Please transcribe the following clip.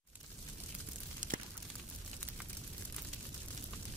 (no speech)